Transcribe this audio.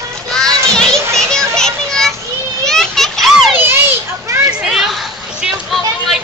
Mommy, are you videotaping us? Yeah. I already ate a burger. You see him? You see him go like